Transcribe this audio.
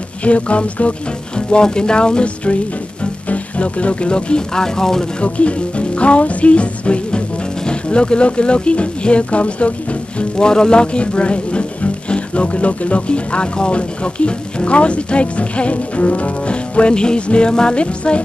Here comes Cookie, walking down the street. Looky, looky, looky, I call him Cookie, 'cause he's sweet. Looky, looky, looky, here comes Cookie, what a lucky break. Looky, looky, looky, I call him Cookie, 'cause he takes cake. When he's near, my lips say,